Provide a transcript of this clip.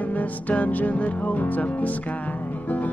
In this dungeon that holds up the sky.